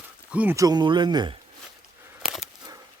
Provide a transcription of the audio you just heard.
끔찍 놀랬네.